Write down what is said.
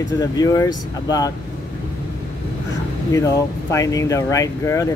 To the viewers about, you know, finding the right girl.